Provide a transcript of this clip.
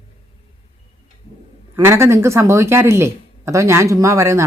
അങ്ങനെയൊക്കെ നിങ്ങൾക്ക് സംഭവിക്കാറില്ലേ? അതോ ഞാൻ ചുമ്മാ പറയുന്നതാണോ?